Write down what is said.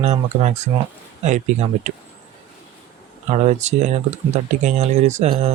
നമുക്ക് മാക്സിമം ഏൽപ്പിക്കാൻ പറ്റും. അവിടെ വെച്ച് അതിനൊക്കെ തട്ടിക്കഴിഞ്ഞാൽ ഒരു.